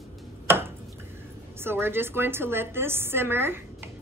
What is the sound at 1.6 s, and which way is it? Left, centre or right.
A woman's voice, centre.